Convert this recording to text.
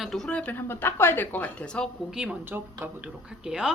또 후라이팬 한번 닦아야 될 것 같아서 고기 먼저 볶아보도록 할게요.